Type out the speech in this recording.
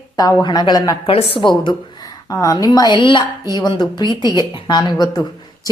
ತಾವು ಹಣಗಳನ್ನು ಕಳಿಸಬಹುದು. ನಿಮ್ಮ ಎಲ್ಲ ಈ ಒಂದು ಪ್ರೀತಿಗೆ ನಾನು ಇವತ್ತು.